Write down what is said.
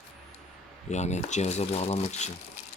Yani cihaza bağlamak için.